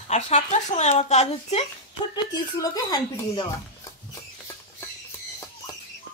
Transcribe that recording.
আর 7টার সময় আমার কাজ হচ্ছে ছোট্ট চিপসগুলোকে হ্যান্ড ফিডিং দেওয়া।